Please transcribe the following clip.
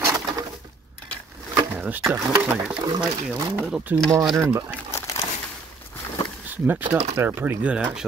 Yeah, this stuff looks like it might be a little too modern, but it's mixed up there pretty good actually.